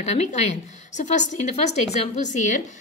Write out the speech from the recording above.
Atomic ion. So first, in the first examples here,